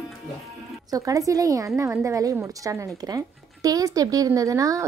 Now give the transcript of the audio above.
So கடைசியில் என் அண்ணன் வந்த வேலையை முடிச்சிட்டான்னு நினைக்கிறேன். டேஸ்ட் எப்படி இருந்ததுன்னா